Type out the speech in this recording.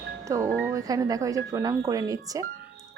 তো ও এখানে দেখো এই যে প্রণাম করে নিচ্ছে।